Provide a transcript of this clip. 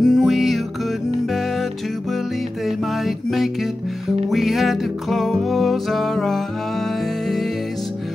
We who couldn't bear to believe they might make it, we had to close our eyes.